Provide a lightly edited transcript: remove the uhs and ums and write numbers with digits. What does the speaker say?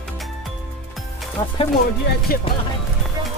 Apa mau dia cek?